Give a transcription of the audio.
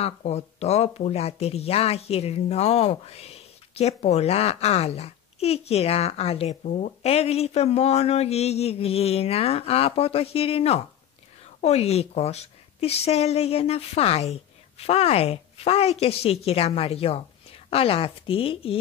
Κοτόπουλα, τυριά, χοιρινό και πολλά άλλα. Η κυρά Αλεπού έγλυφε μόνο λίγη γλίνα από το χοιρινό. Ο λύκος της έλεγε να φάει. «Φάε, φάε κι εσύ, κυρά Μαριό». Αλλά αυτή